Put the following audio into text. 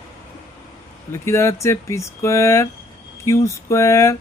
তাহলে কী দাঁড়াচ্ছে? P square Q square.